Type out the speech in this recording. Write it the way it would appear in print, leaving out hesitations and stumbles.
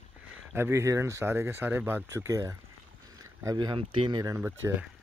अभी हिरण सारे के सारे भाग चुके हैं, अभी हम 3 हिरण बचे हैं।